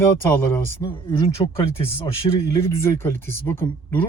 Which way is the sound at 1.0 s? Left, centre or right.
Centre.